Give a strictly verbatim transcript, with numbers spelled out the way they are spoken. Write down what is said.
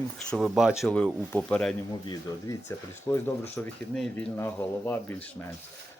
Що ви бачили у попередньому відео. Дивіться, прийшлось добре, що вихідний, вільна голова більш-менш.